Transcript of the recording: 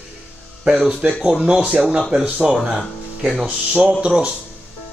Pero usted conoce a una persona que nosotros